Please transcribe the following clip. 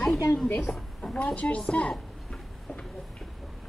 階段です。 Watch your step.